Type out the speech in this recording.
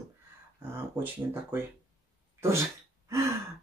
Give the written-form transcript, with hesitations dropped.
Очень он такой тоже.